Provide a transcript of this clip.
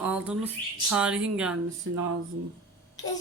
Aldığımız tarihin gelmesi lazım.